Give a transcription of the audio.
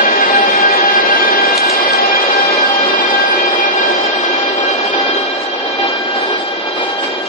(no speech)